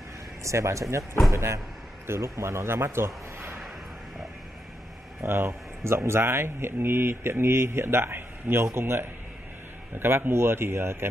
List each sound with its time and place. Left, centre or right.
0.4 s speech: right
5.2 s speech: right